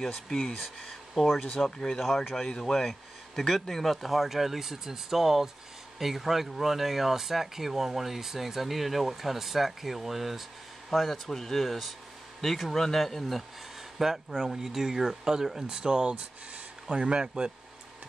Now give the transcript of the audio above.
USBs, or just upgrade the hard drive either way. The good thing about the hard drive, at least it's installed, and you can probably run a SAT cable on one of these things. I need to know what kind of SAT cable it is. Probably that's what it is. Now you can run that in the background when you do your other installs on your Mac, but the